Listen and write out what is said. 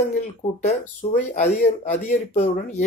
கூட்ட சுவை அதிகரிப்பதுடன்.